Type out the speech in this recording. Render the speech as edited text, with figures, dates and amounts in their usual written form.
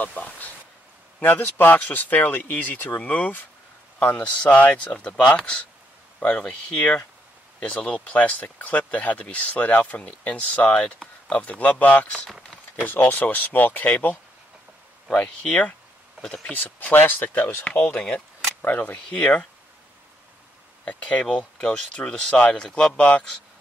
Glove box. Now this box was fairly easy to remove. On the sides of the box, right over here, there's a little plastic clip that had to be slid out from the inside of the glove box. There's also a small cable right here with a piece of plastic that was holding it right over here. That cable goes through the side of the glove box.